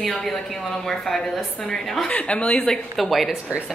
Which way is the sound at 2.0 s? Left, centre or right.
Left.